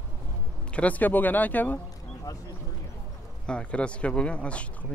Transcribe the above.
Kraska bo'lgan aka bu? Ha, kraska bo'lgan, asfalt.